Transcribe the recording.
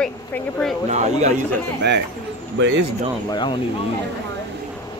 Fingerprint? Nah, you gotta use it at the back. But it's dumb. Like, I don't even use it.